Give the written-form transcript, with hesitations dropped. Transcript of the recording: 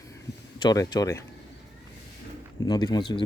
চরে চরে নদীর মাঝে।